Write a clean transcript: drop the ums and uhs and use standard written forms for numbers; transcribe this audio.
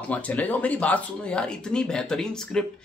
वहां चले जाओ। मेरी बात सुनो यार, इतनी बेहतरीन स्क्रिप्ट।